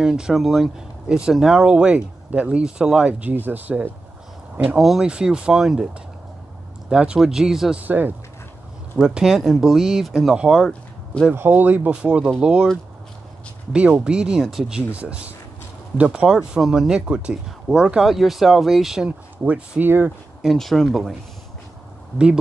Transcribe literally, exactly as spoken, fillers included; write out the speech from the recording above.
And trembling. It's a narrow way that leads to life, Jesus said, and only few find it. That's what Jesus said. Repent and believe in the heart. Live holy before the Lord. Be obedient to Jesus. Depart from iniquity. Work out your salvation with fear and trembling. Be